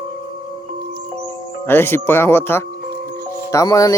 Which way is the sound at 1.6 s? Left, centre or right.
Centre.